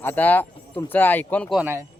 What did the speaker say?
आता तुमचं आयकॉन कोण आहे?